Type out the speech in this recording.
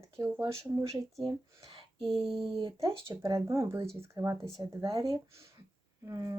У вашому житті, і те, що перед вами будуть відкриватися двері.